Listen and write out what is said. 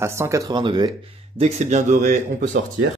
À 180 degrés. Dès que c'est bien doré, on peut sortir.